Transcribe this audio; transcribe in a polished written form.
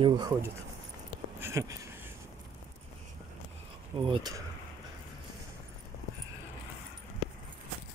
Не выходит. Вот.